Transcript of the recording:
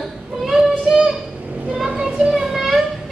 Mama Lucy, terima kasih Mama.